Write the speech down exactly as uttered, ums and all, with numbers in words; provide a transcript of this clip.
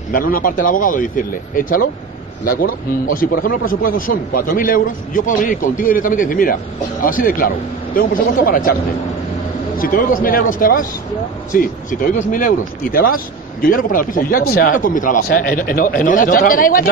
Darle una parte al abogado y decirle, échalo, ¿de acuerdo? Mm. O si, por ejemplo, el presupuesto son cuatro mil euros, yo puedo venir contigo directamente y decir, mira, así de claro, tengo un presupuesto para echarte. Si te doy dos mil euros, ¿te vas? Sí, si te doy dos mil euros y te vas, yo ya he recuperado el piso, yo ya he O sea, cumplido con mi trabajo. O sea, en, en, en, en otra, Te da igual.